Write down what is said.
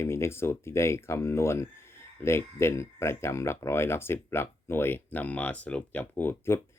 มีเลขสูตรที่ได้คำนวณ เลขเด่นประจำหลักร้อยหลักสิบหลักหน่วยนำมาสรุปจับคู่ชุด